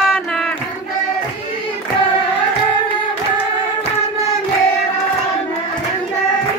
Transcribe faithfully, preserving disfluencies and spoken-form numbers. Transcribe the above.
ना।